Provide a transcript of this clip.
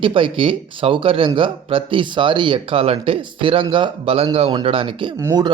ఇంటిపైకి సౌకర్యంగా ప్రతిసారి ఎక్కాలంటే స్థిరంగా బలంగా ఉండడానికి మూడు.